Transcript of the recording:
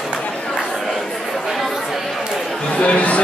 For 30